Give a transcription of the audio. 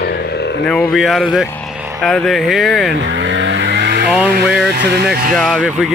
And then we'll be out of their hair and onward to the next job if we